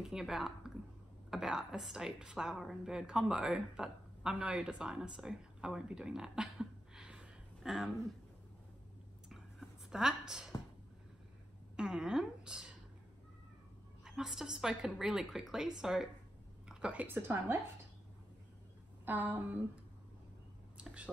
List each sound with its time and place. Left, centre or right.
0.0 s a woman's voice: centre
9.3 s a sound: centre
11.7 s a woman's voice: centre
14.0 s a woman's voice: centre; by 17.6 s right
19.0 s a woman's voice: right
20.7 s a sound: centre